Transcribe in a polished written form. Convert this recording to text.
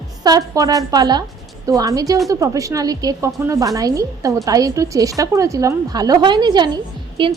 Serve করার পালা। তো আমি যেহেতু প্রফেশনালি কেক কখনো বানাইনি, তো তাই একটু চেষ্টা করেছিলাম, ভালো হয়নি জানি, কিন্তু।